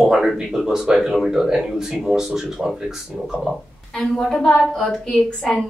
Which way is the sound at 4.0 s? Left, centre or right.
Centre.